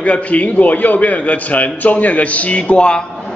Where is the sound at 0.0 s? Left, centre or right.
Left.